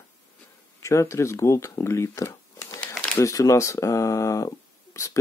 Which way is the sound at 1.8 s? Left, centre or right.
Left.